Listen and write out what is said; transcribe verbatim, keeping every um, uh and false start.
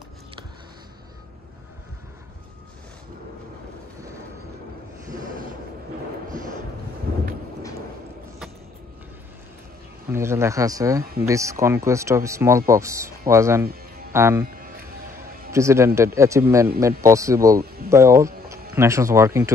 যেটা লেখা আছে, this conquest of smallpox was an unprecedented achievement made possible by all nations working.